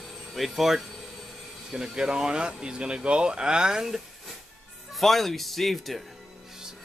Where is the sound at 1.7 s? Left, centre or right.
Centre.